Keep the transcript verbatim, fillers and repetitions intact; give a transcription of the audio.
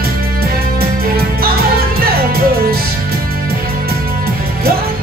I love us. Come.